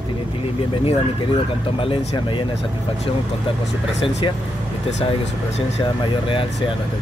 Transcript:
Tilín, Tilín, bienvenido a mi querido Cantón Valencia, me llena de satisfacción contar con su presencia. Usted sabe que su presencia da mayor realce a nuestro